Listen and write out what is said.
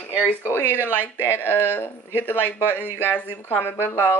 Aries, go ahead and like that. Hit the like button. You guys leave a comment below.